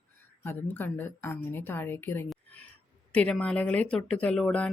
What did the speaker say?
അതും കണ്ട് അങ്ങനെ താഴേക്ക് ഇറങ്ങി. തിരമാലകളെ തൊട്ട് തലോടാൻ.